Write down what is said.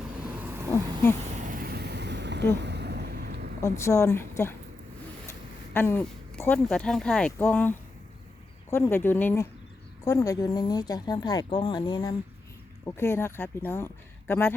โอ้ยนี่ ดู อ่อนซอนจ้ะ อันคนกับทางท้ายกล้อง คนก็อยู่ในนี่ คนก็อยู่ในนี้จ้ะทางท้ายกล้องอันนี้นำ โอเคนะคะ พี่น้องก็มา